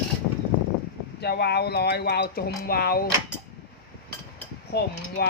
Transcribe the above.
จะวาล์วลอยวาล์วจมวาล์ว ข่มวา